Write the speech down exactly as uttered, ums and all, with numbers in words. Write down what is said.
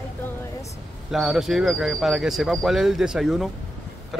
Y todo eso. Claro, sí, para que sepa cuál es el desayuno.